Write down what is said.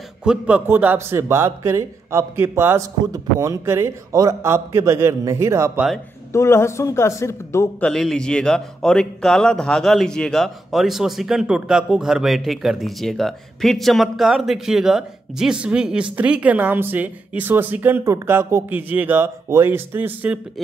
खुद ब खुद आपसे बात करे, आपके पास खुद फोन करे और आपके बगैर नहीं रह पाए, तो लहसुन का सिर्फ 2 कली लीजिएगा और एक काला धागा लीजिएगा और इस वशीकरण टोटका को घर बैठे कर दीजिएगा। फिर चमत्कार देखिएगा, जिस भी स्त्री के नाम से इस वशीकरण टोटका को कीजिएगा वह स्त्री सिर्फ